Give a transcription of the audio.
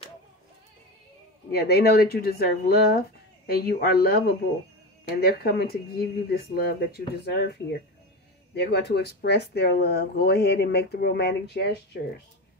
Yeah, they know that you deserve love and you are lovable. And they're coming to give you this love that you deserve here. They're going to express their love. Go ahead and make the romantic gestures.